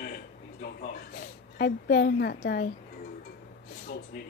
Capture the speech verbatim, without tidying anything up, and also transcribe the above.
Means don't talk. I better not die. This colt's an idiot.